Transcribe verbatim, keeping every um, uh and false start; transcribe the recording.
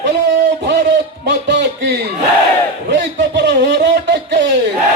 ಬೋಲೋ ಭಾರತ್ ಮಾತಾ ಕಿ! ರೈತ ಪರ ಹೋರಾಟಕ್ಕೆ.